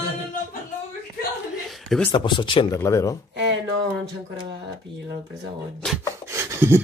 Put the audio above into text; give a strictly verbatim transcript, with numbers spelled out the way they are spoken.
Non parlavo col cane. E questa posso accenderla, vero? Eh no, non c'è ancora la pila, l'ho presa oggi.